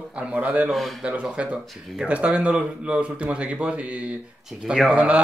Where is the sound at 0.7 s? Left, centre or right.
Centre.